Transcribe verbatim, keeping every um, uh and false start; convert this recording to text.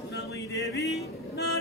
Devi.